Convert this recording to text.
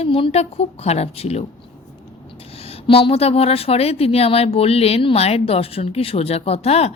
মনটা খুব খারাপ ছিল। মমতা ভরা স্বরে তিনি আমায় বললেন, মায়ের দর্শন কি সোজা কথা?